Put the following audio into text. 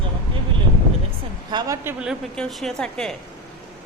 টেবিলের উপরে দেখছেন, খাবার টেবিলের উপরে কেউ শুয়ে থাকে?